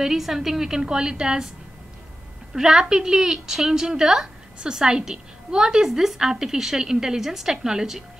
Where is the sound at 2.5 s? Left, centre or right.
Centre.